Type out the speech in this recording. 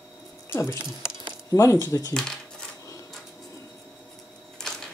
Обычные. Маленькие такие.